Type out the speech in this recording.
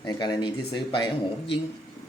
ในกรณีที่ซื้อไปโอ้โหยิง